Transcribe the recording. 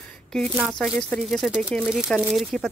कीटनाशक इस तरीके से देखिए मेरी कनेर की।